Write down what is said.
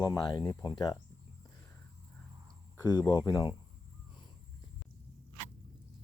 ว่าหมายนี้ผมจะ คือบอกพี่น้อง